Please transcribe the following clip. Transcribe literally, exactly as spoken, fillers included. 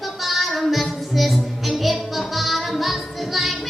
Hippopotamuses and hippopotamuses like.